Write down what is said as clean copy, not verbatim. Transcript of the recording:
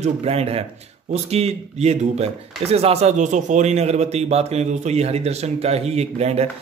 जो ब्रांड है उसकी ये धूप है। इसके साथ साथ दोस्तों 4 इन अगरबत्ती की बात करें तो दोस्तों ये हरिदर्शन का ही एक ब्रांड है।